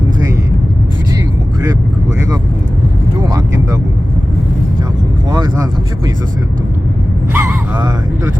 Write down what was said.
동생이 굳이 뭐 그랩 그거 해갖고 조금 아낀다고 제가 공항에서 한 30분 있었어요 또. 아, 힘들어.